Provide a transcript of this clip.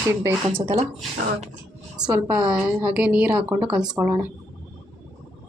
ಹಿಟ್ಟು ಬೇಕು ಅನ್ಸುತ್ತಲ್ಲ? ಹೌದು. ಸ್ವಲ್ಪ ಹಾಗೆ ನೀರು ಹಾಕ್ಕೊಂಡು ಕಲಿಸ್ಕೊಳ್ಳೋಣ.